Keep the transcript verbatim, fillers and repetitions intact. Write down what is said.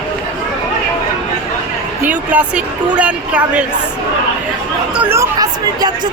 New Classic Tour and Travels. কত লোক কাশ্মীর যাচ্ছে।